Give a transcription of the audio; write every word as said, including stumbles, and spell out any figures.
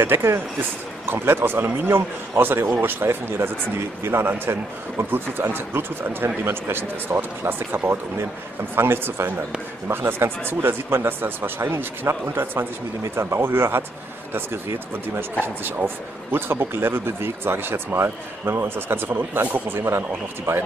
Der Deckel ist komplett aus Aluminium, außer der obere Streifen hier, da sitzen die W L A N-Antennen und Bluetooth-Antennen. Dementsprechend ist dort Plastik verbaut, um den Empfang nicht zu verhindern. Wir machen das Ganze zu, da sieht man, dass das wahrscheinlich knapp unter zwanzig Millimeter Bauhöhe hat, das Gerät, und dementsprechend sich auf Ultrabook-Level bewegt, sage ich jetzt mal. Wenn wir uns das Ganze von unten angucken, sehen wir dann auch noch die beiden.